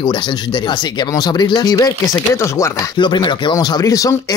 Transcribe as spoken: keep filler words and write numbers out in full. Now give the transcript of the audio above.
Figuras en su interior. Así que vamos a abrirlas y ver qué secretos guarda. Lo primero que vamos a abrir son